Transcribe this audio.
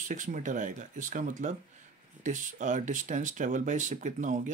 6 metre आएगा। इसका मतलब distance travel by ship कितना हो गया?